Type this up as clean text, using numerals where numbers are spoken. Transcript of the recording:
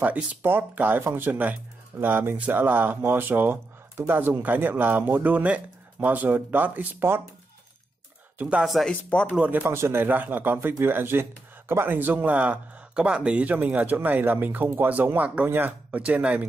Phải export cái function này là mình sẽ là module, chúng ta dùng khái niệm là module ấy, module.export. Chúng ta sẽ export luôn cái function này ra là config view engine. Các bạn hình dung là các bạn để ý cho mình ở chỗ này là mình không có dấu ngoặc đâu nha. Ở trên này mình.